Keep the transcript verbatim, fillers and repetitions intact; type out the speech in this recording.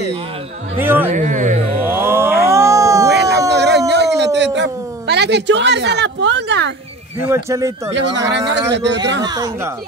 Digo, oh. Huela una gran águila tiene detrás. Para que Chumar se la ponga. Digo el Chelito, una gran águila tiene detrás. No tenga.